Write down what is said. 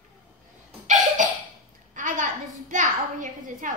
I got this bat over here because it's how.